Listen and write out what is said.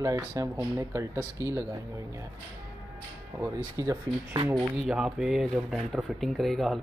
Lights हैं वो हमने कल्टस की लगाई हुई हैं। और इसकी जब फिनिशिंग होगी यहाँ पे, जब डेंटर फिटिंग करेगा।